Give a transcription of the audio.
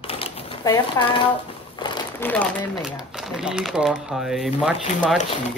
第一包呢個咩味啊？呢個係 Machi Machi。